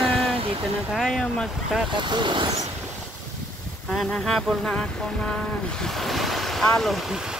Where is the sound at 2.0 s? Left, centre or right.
Right.